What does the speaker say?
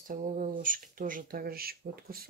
Столовой ложки тоже также щепотку соли.